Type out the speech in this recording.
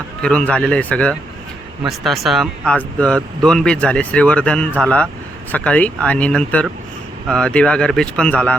फिरून झालेलं आहे सगळं मस्त असा. आज दोन बीच झाले. श्रीवर्धन झाला सकाळी आणि नंतर दिवेआगर बीच पण झाला.